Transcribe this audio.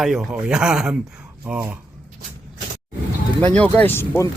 Tayo. Oh, yan. Oh. Tignan nyo guys,